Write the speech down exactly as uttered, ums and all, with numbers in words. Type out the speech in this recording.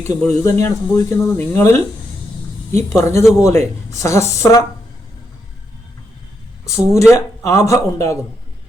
ഇത് തന്നെയാണ് സംഭവിക്കുന്നത്. നിങ്ങളിൽ ഈ പറഞ്ഞതുപോലെ സഹസ്ര സൂര്യ ആഭ ഉണ്ടാകുന്നു.